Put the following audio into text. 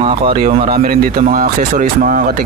Mga aquarium, marami rin dito mga accessories mga katik.